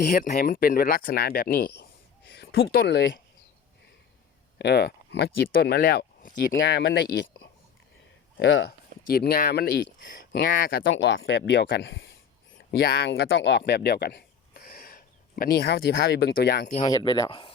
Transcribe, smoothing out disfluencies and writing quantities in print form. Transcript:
เฮ็ดให้มันเป็นลักษณะแบบนี้ ทุกต้นเลย มากรีดต้นมาแล้วกรีดงามันได้อีก กรีดงามันอีกงาก็ต้องออกแบบเดียวกัน ยางก็ต้องออกแบบเดียวกัน บัดนี้เฮาสิพาไปเบิ่งตัวอย่างที่เฮาเฮ็ดไว้แล้ว